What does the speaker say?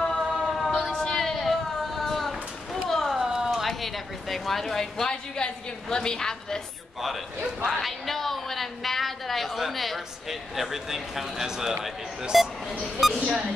Holy shit. Whoa, I hate everything. Why'd you guys let me have this? You bought it. You bought it. I know, and I'm mad that I own it. Does that first hate everything count as a I hate this? It should.